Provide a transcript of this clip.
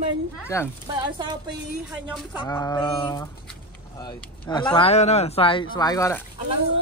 ចឹង បើឲ្យសល់ពីរហើយខ្ញុំសល់ពីរ ស្វាយហ្នឹងស្វាយស្វាយគាត់ ឥឡូវ។